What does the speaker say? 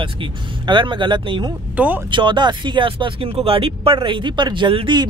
की, अगर मैं गलत नहीं हूँ तो 1480 के आसपास की उनको गाड़ी पड़ रही थी। पर जल्दी